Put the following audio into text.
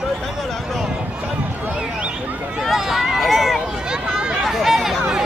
最緊嗰兩個跟住佢啊！